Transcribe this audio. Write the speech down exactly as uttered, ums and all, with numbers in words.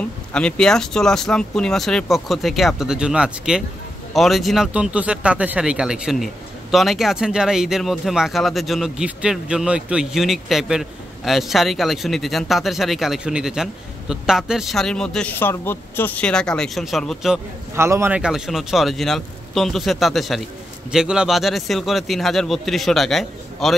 আমি পিয়াস চলে আসলাম পূর্ণিমা শাড়ির পক্ষ থেকে আপনাদের জন্য আজকে অরিজিনাল তন্তুসের তাঁতের শাড়ি কালেকশন নিয়ে। তো অনেকে আছেন যারা ঈদের মধ্যে মা খালাদের জন্য গিফটের জন্য একটু ইউনিক টাইপের শাড়ি কালেকশন নিতে চান, তাঁতের শাড়ি কালেকশন নিতে চান। তো তাঁতের শাড়ির মধ্যে সর্বোচ্চ সেরা কালেকশন, সর্বোচ্চ ভালো মানের কালেকশন হচ্ছে অরিজিনাল তন্তুসের তাঁতের শাড়ি, যেগুলো বাজারে সেল করে তিন হাজার বত্রিশশো টাকায়।